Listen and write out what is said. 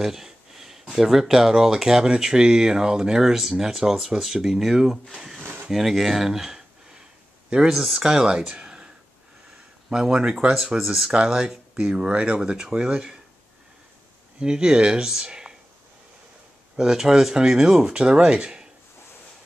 They've ripped out all the cabinetry and all the mirrors, and that's all supposed to be new. And again, there is a skylight. My one request was the skylight be right over the toilet. And it is. But the toilet's going to be moved to the right.